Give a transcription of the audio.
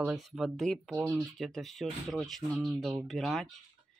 Воды полностью. Это все срочно надо убирать.